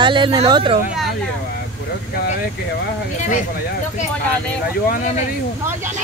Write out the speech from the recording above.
En el otro. Nadie va, por eso que cada vez que se baja, se baja con la llave. A mí la Joana me dijo.